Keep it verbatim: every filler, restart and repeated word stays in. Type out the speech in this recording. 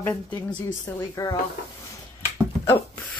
Things, you silly girl. Oh.